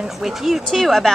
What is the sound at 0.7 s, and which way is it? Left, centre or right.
Speech, centre.